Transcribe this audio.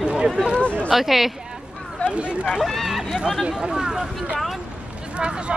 Okay.